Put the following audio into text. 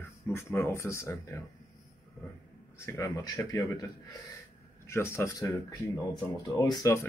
Moved my office and yeah, I think I'm much happier with it. Just have to clean out some of the old stuff.